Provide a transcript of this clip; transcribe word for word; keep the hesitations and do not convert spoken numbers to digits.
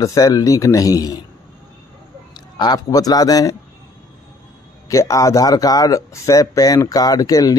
से लिंक नहीं है। आपको बतला दें कि आधार कार्ड से पैन कार्ड के।